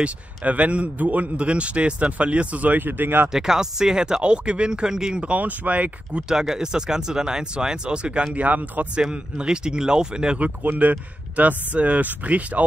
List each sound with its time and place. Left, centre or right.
0.0 s speech: right
3.3 s speech: centre
5.2 s speech: right
6.2 s speech: centre; by 8.8 s right
8.9 s speech: right
10.4 s speech: right